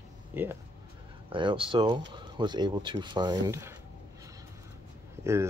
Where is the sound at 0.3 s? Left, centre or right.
Centre.